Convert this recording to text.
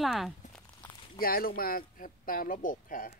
ล่ะ ย้ายลงมาตามระบบค่ะ